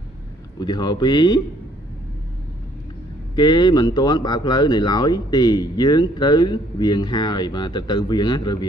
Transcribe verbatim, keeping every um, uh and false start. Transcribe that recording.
ឧទាហរណ៍ពីរគេមិនទាន់បើកផ្លូវនៅឡើយទេយើងត្រូវវាងហើយបាទទៅទៅវាងត្រូវវាង។